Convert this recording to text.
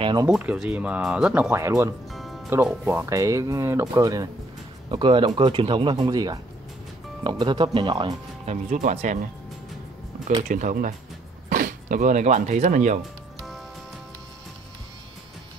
Nó bút kiểu gì mà rất là khỏe luôn. Tốc độ của cái động cơ này này. Động cơ truyền thống thôi, không có gì cả. Động cơ thấp thấp nhỏ nhỏ này. Đây mình rút các bạn xem nhé. Động cơ truyền thống đây. Động cơ này các bạn thấy rất là nhiều.